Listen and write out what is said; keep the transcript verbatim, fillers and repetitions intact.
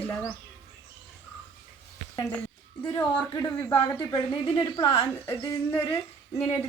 അതാ ഇതൊരു ഓർക്കിഡ് വിഭാഗത്തിൽ പെടുന്ന ഇതിനൊരു പ്ലാൻ ഇതിനൊരു ഇങ്ങനെ ഒരു.